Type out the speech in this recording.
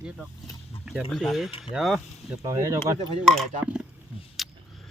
เจ็บสีเดี๋ยวเดี๋ยวเราให้เจ้าก่อน จะพยายามจับ